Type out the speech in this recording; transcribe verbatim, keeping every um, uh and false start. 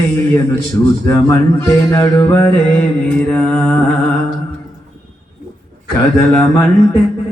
అయ్యను చూద్దామంటే నడువరే మీరా, కదలమంటే.